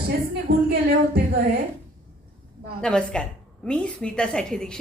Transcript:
असेच निघून गेले होते ग हे. नमस्कार, मी स्मिता साठे दीक्षित.